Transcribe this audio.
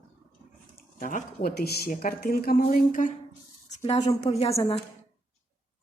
Так, от іще картинка маленька з пляжем пов'язана.